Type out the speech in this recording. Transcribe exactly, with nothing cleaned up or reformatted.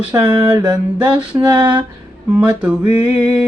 Sa landas na matuwid.